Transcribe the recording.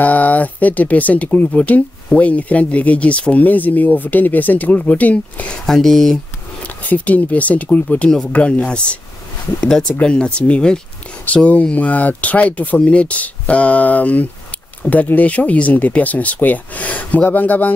30% crude protein weighing 300 kgs from maize meal of 10% crude protein and 15% crude protein of groundnuts. That's a groundnuts meal. Well, so try to formulate that ratio using the Pearson square. Mukapanga.